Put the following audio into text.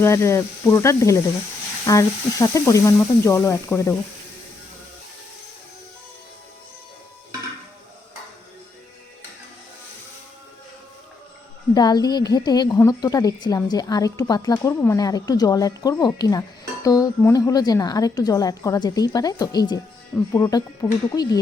এবার পুরোটা ঢেলে দেবো, আর সাথে পরিমাণ মতন জলও অ্যাড করে দেবো। ডাল দিয়ে ঘেটে ঘনত্বটা দেখছিলাম যে আর একটু পাতলা করব, মানে আর একটু জল অ্যাড করব কি না। তো মনে হলো যে না, আর একটু জল অ্যাড করা যেতেই পারে। তো এই যে পুরোটুকুই দিয়ে।